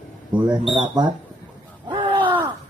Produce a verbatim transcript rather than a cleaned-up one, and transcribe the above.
Boleh merapat.